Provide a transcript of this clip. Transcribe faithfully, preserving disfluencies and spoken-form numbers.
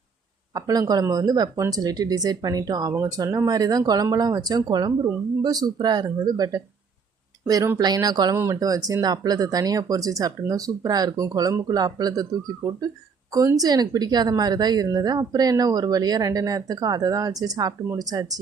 அப்பளம் குழம்பு வந்து வைப்போம்னு சொல்லிட்டு டிசைட் பண்ணிட்டோம். அவங்க சொன்ன மாதிரி தான் குழம்பெல்லாம் வச்சோம். குழம்பு ரொம்ப சூப்பராக இருந்தது. பட் வெறும் ப்ளைனாக குழம்பு மட்டும் வச்சு இந்த அப்பளத்தை தனியாக பொரித்து சாப்பிட்டுருந்தா சூப்பராக இருக்கும். குழம்புக்குள்ளே அப்பளத்தை தூக்கி போட்டு கொஞ்சம் எனக்கு பிடிக்காத மாதிரி தான் இருந்தது. அப்புறம் என்ன, ஒரு வழியாக ரெண்டு நேரத்துக்கும் அதை தான் வச்சு சாப்பிட்டு முடிச்சாச்சு.